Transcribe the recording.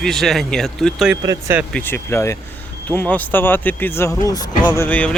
Движення, тут той прицеп підчіпляє. Ту мав ставати під загрузку, але виявляється.